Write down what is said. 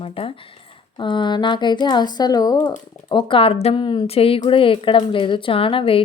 నాకైతే అస్సలు ఒక అర్ధం చెయ్యి కూడా ఎక్కడం లేదు, చాలా వెయిట్.